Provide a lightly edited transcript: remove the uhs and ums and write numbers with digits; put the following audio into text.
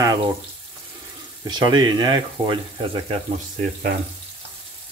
Csinálok, és a lényeg, hogy ezeket most szépen.